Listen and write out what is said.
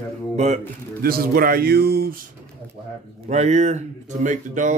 But this is what I use right here to make the dog.